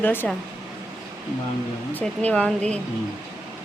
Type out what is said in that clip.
దోశ చట్నీ బాగుంది.